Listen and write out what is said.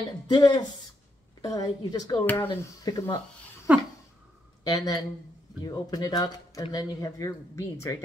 This, you just go around and pick them up. And then you open it up, and then you have your beads right there.